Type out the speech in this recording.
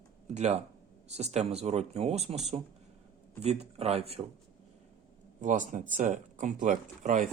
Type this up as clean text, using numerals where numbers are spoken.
Для системи зворотнього осмосу від Rayfield. Власне, це комплект.